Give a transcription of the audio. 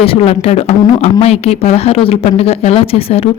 కేశవులు అంటాడు, అవును అమ్మాయికి 16 రోజుల పండుగ ఎలా చేశారు?